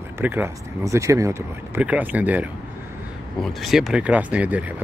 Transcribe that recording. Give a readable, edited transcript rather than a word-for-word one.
Прекрасне. Ну зачем його трогать? Прекрасне дерево. Вот, все прекрасные дерева.